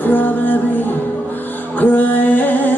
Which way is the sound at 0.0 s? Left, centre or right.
Left.